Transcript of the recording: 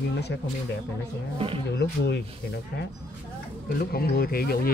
Nhưng nó sẽ không êm đẹp thì nó sẽ ví dụ lúc vui thì nó khác, cái lúc không vui thì ví dụ như.